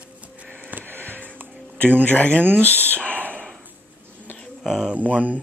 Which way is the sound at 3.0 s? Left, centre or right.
Left.